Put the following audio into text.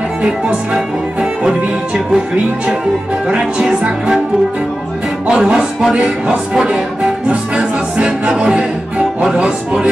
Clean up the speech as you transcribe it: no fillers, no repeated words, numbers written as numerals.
I poslepu, od výčepu k výčepu, to radši zaklepu. Od hospody k hospodě, už jsme zase na vodě, od hospody.